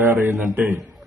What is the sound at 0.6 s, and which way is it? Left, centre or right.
Speech, right.